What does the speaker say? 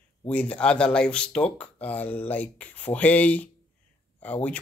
with other livestock, like for hay, which